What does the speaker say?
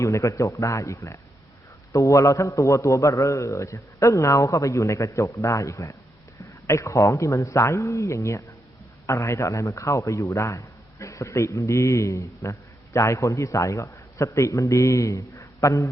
อยู่ในกระจกได้อีกแหละ ตัวเราทั้งตัวตัวเบ้อเร่อเงาเข้าไปอยู่ในกระจกได้อีกแหละ ไอ้ของที่มันใสอย่างเงี้ย อะไรต่ออะไรมันเข้าไปอยู่ได้ สติมันดีนะใจคนที่ใสก็สติมันดีปัญ